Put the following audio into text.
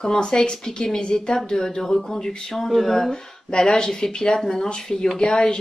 Commencer à expliquer mes étapes de reconduction. Bah là, j'ai fait pilates, maintenant je fais yoga et